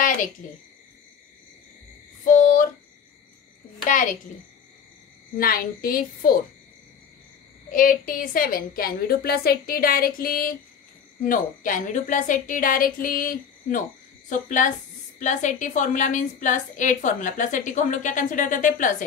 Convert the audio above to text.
Directly. 4 directly. 94. 87. Can we do plus 80 directly? No. Can we do plus 80 directly? No. So plus 80 formula means plus 8 formula. Plus 80 को हम लोग क्या consider करते हैं? Plus 8.